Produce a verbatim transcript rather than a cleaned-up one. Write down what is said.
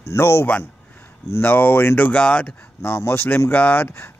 No one. No Hindu God, no Muslim God,